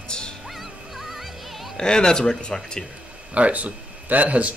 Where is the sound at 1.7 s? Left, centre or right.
Centre.